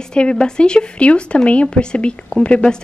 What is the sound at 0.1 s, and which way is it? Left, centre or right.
A woman's voice, left.